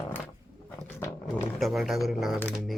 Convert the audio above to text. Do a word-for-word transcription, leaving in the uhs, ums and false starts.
উল্টা পাল্টা করে লাগাবেন না।